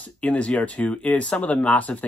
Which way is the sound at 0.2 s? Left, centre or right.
Left.